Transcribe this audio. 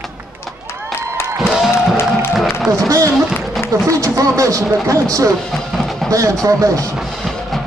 As the band, the feature formation, the concert band formation.